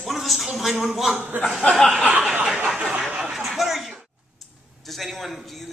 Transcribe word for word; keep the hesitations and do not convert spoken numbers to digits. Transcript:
One of us called nine one one. What are you? Does anyone, do you